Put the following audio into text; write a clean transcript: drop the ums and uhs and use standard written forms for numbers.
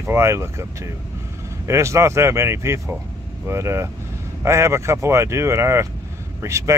I look up to. And it's not that many people, but I have a couple I do, and I respect.